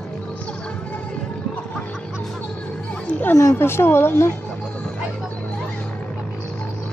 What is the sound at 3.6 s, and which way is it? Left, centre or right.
Speech, left.